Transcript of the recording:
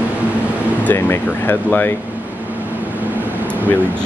Daymaker headlight, Wheelie.